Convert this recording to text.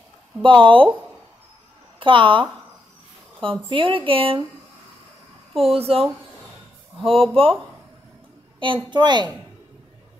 Ball, car, computer game, puzzle, robot, and train.